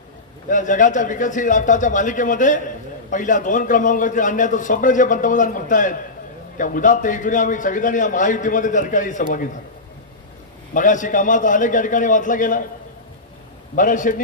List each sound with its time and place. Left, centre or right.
0.4 s a man's voice: left
10.8 s a man's voice: left
13.7 s a man's voice: left